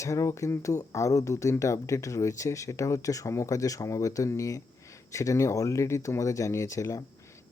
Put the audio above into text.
এছাড়াও কিন্তু আরও দু তিনটা আপডেট রয়েছে, সেটা হচ্ছে সমকাজে সমবেতন নিয়ে, সেটা নিয়ে অলরেডি তোমাদের জানিয়েছিলাম।